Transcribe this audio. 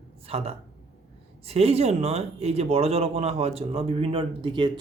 সাদা। সেই জন্য এই যে বড় জলকণা হওয়ার জন্য বিভিন্ন দিকে।